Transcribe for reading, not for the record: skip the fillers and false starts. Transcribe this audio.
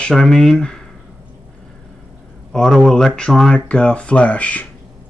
I mean, auto electronic flash.